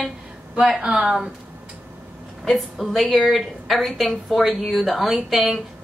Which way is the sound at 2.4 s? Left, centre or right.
Centre.